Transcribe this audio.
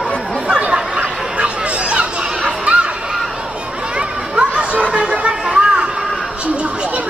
それは我が正体がバレたら、侵略して。